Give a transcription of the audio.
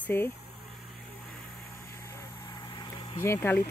Gente, ali.